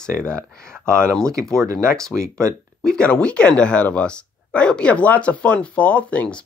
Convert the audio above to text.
Say that. And I'm looking forward to next week, but we've got a weekend ahead of us. I hope you have lots of fun fall things.